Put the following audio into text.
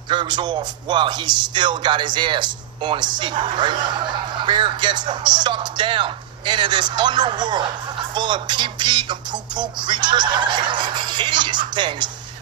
Goes off while he's still got his ass on his seat, right? Bear gets sucked down into this underworld full of pee-pee and poo-poo creatures, hideous things.